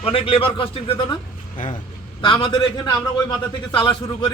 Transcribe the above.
অনেক labour costing যেত না? হ্যাঁ। তা আমাদের এখানে আমরা ওই মাথা থেকে চালা শুরু করি।